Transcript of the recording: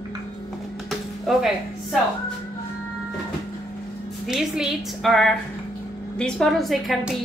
Okay, so these lids are, these bottles, they can be